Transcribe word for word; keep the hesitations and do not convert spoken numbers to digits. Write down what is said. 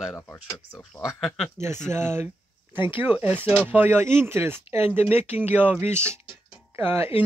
Of our trip so far. Yes, uh, thank you as uh, for your interest and making your wish uh, in.